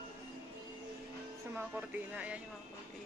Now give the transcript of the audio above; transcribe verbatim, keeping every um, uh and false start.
Sa mga kortina. Ayan yung mga kortina.